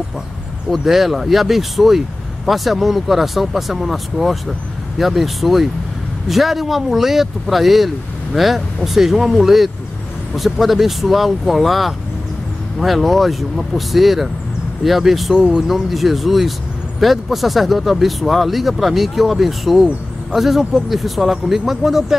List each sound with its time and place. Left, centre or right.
0.7 s speech: centre